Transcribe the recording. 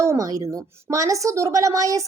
വുമായിരുന്നു. മനസ്സ് ദുർബലമായ.